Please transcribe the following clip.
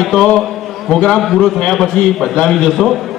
તો પ્રોગ્રામ પૂરો થયા પછી બદલાવી જશો.